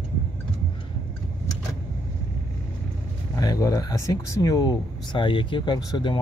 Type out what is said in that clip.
Aí agora, assim que o senhor sair aqui, eu quero que o senhor dê uma